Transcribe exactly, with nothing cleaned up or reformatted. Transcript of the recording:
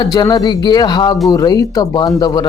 ಜನರಿಗೆ ಹಾಗೂ ರೈತ ಬಾಂಧವರ.